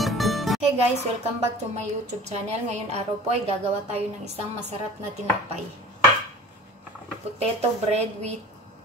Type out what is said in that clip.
Hey guys! Welcome back to my YouTube channel. Ngayon araw po ay gagawa tayo ng isang masarap na tinapay. Potato bread with